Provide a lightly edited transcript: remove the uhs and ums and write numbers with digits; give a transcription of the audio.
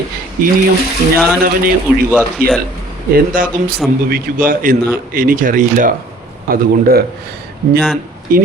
ഇനിയും ഞാനവനെ ഒഴിവാക്കിയാൽ എന്താകും സംഭവിക്കുക എന്ന് എനിക്കറിയില്ല. അതുകൊണ്ട് ഞാൻ ഇനി.